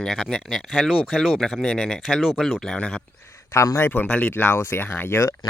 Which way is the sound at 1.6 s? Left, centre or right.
Centre.